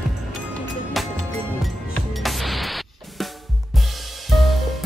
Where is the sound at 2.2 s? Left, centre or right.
Centre.